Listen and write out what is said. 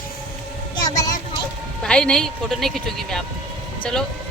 क्या बोला भाई? भाई नहीं, फोटो नहीं खींचूंगी मैं आप. चलो.